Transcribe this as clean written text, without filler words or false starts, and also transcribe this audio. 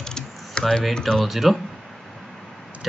5800।